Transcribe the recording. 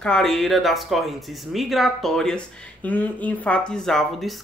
Carreira das correntes migratórias e enfatizava o